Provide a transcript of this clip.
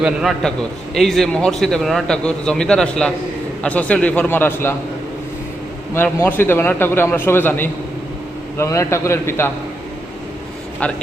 দেবেন্দ্রনাথ ঠাকুর, এই যে মহর্ষি দেবেন্দ্রনাথ ঠাকুর জমিদার আসলা আর সোশ্যাল রিফর্মার আসলা। মহর্ষি দেবেন্দ্রনাথ ঠাকুর আমরা সবে জানি, রবীন্দ্রনাথ ঠাকুরের পিতা। আর।